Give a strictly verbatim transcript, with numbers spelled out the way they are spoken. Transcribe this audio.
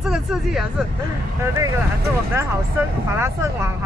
这个设计也是，呃，那个是我们好生，把它上网。